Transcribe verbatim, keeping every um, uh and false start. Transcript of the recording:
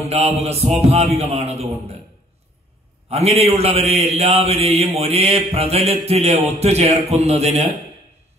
ഉണ്ടാവുക സ്വാഭാവികമാണതുകൊണ്ട് അങ്ങനെയുള്ളവരെ എല്ലാവരെയും ഒരേ പ്രതലത്തിൽ ഒത്തുചേർക്കുന്നതിന്.